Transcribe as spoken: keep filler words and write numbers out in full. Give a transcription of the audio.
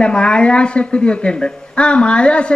മായാശക്തിയൊക്കെ ഉണ്ട്. ആ മായാശക്തി.